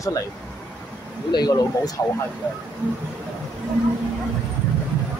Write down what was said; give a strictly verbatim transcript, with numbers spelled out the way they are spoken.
出嚟，屌你個老母臭閪嘅！